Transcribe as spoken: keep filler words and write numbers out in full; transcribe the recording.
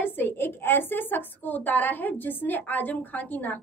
से एक ऐसे शख्स को उतारा है जिसने आजम खां की नाक।